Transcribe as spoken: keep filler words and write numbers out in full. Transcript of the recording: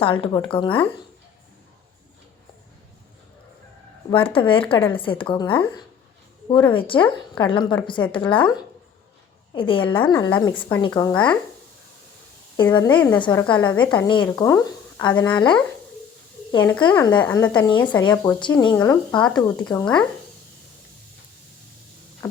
Salt போட்டுக்கோங்க. வறுத்த வேர்க்கடலை சேர்த்துக்கோங்க. ஊற வச்சு கடலம்பருப்பு சேர்த்துக்கலாம். இது எல்லாம் நல்லா மிக்ஸ் பண்ணிக்கோங்க. இது வந்து இந்த சொரக்காலவே தண்ணி இருக்கும், அதனால் எனக்கு அந்த அந்த தண்ணியே சரியாக போச்சு. நீங்களும் பார்த்து ஊற்றிக்கோங்க.